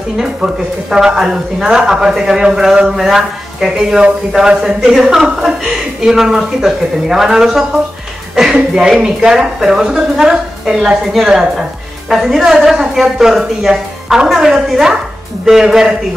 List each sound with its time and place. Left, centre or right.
0.2 s speech: centre
3.7 s speech: centre